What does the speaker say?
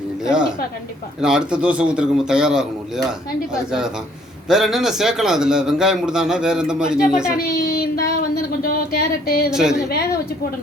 இல்லையா? கண்டிப்பா கண்டிப்பா. ஏன்னா அடுத்த தோசை ஊற்றுறதுக்கு நம்ம தயாராகணும் இல்லையா? கண்டிப்பா. அதுக்காக தான். வேற என்னென்ன சேர்க்கலாம் அதில்? வெங்காயம் மட்டும் தானா, வேற எந்த மாதிரி பச்சை நீங்கள்? பட்டாணி இருந்தா வந்து கொஞ்சம் கேரட்டு இதெல்லாம் கொஞ்சம் வேக வச்சு போடணும்.